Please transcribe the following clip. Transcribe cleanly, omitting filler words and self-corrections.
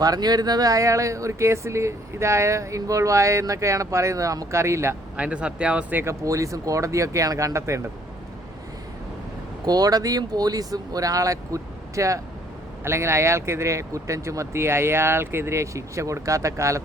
പറഞ്ഞു വരുന്നത് അയാൾ ഒരു കേസിൽ ഇതായ ഇൻവോൾവ് ആയ എന്നൊക്കെയാണ് പറയുന്നത്. നമുക്കറിയില്ല, അതിന്റെ സത്യാവസ്ഥയൊക്കെ പോലീസും കോടതിയൊക്കെയാണ് കണ്ടെത്തേണ്ടത്. കോടതിയും പോലീസും ഒരാളെ അല്ലെങ്കിൽ അയാൾക്കെതിരെ കുറ്റം ചുമത്തി അയാൾക്കെതിരെ ശിക്ഷ കൊടുക്കാത്ത കാലത്ത്.